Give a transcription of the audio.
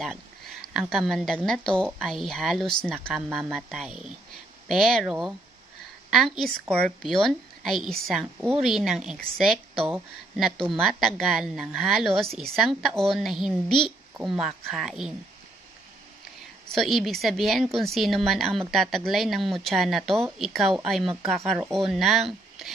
Ang kamandag na to ay halos nakamamatay. Pero ang scorpion ay isang uri ng insekto na tumatagal ng halos isang taon na hindi kumakain. So, ibig sabihin kung sino man ang magtataglay ng mutya na to, ikaw ay magkakaroon ng